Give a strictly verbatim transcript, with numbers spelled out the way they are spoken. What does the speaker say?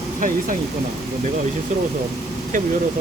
차에 이상이 있거나 뭐 내가 의심스러워서 캡을 열어서.